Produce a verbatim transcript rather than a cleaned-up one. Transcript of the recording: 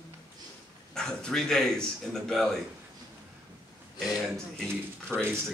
Three days in the belly. And he prays to